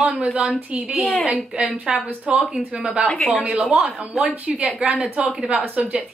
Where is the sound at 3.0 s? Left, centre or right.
Left.